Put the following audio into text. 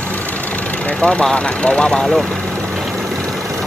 Đây có bò nè, bò qua bò luôn.